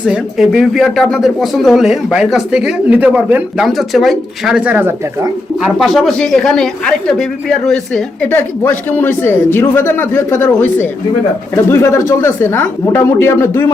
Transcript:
এই বেবি পেয়ারটা আপনাদের পছন্দ হলে ভাইয়ের কাছ থেকে নিতে পারবেন। দাম চাচ্ছে ভাই 4500 টাকা। আর পাশাপাশি এখানে আরেকটা বেবি পেয়ার রয়েছে, এটা কি বয়স কেমন হয়েছে? জিরো ফেদার না দুই এক ফেদারও হয়েছে? এটা দুই ফেদার চলতেছে না? মোটামুটি আপনার 2।